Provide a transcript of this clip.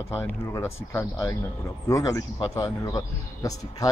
Parteien höre, dass sie keinen eigenen oder bürgerlichen Parteien höre, dass die